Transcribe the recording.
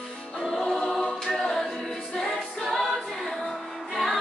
Oh, brothers, let's go down, down.